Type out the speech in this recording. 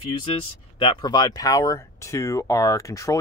Fuses that provide power to our control